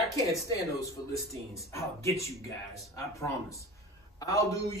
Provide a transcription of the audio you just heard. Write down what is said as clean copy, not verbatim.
I can't stand those Philistines. I'll get you guys, I promise. I'll do